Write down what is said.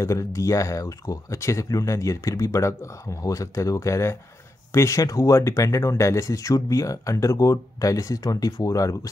अगर दिया है उसको अच्छे से फ्लूइड ना दिया फिर भी बड़ा हो सकता है। तो वो कह रहा है patient who are dependent on dialysis should be undergo dialysis 24 hour।